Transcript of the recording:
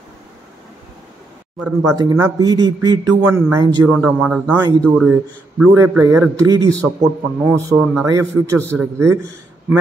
நம்பர்னு பார்த்தீங்கன்னா PDP 2190ன்ற model தான். இது ஒரு Blu-ray player, 3D support பண்ணும். ஸோ நிறைய ஃபியூச்சர்ஸ் இருக்குது.